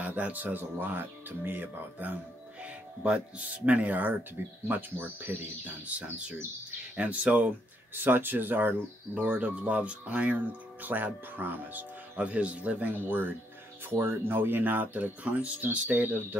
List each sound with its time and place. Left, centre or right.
0.0 s speech: right
7.0 s speech: right